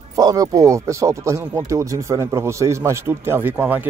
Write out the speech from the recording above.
Fala, meu povo, pessoal, tô trazendo um conteúdozinho diferente pra vocês, mas tudo tem a ver com a vaquejada.